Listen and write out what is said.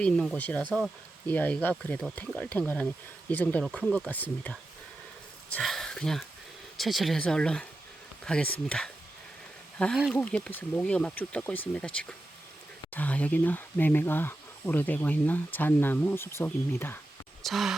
있는 곳이라서 이 아이가 그래도 탱글탱글하니 이 정도로 큰 것 같습니다. 자, 그냥 채취를 해서 얼른 가겠습니다. 아이고, 옆에서 모기가 막 쭉 뜯고 있습니다, 지금. 자, 여기는 매미가 오래되고 있는 잣나무 숲속입니다. 자,